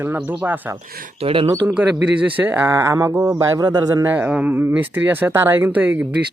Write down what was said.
না, দুপা আসাল। তো এটা নতুন করে ব্রিজ হয়েছে। আমাকেও ভাই ব্রাদার জন্য মিস্ত্রি আছে, তারাই কিন্তু এই ব্রিজ।